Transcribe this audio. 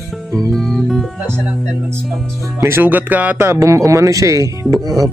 Nasa ng 10 months pa masuba. May sugat ka ata, umano siya eh.